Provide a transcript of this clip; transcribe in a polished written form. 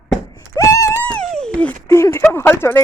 তিনটে বল চলে।